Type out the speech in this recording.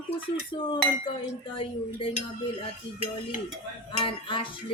Po Susan, kain tayo. Inday Ngabil, Ate Jolly, and Ashley.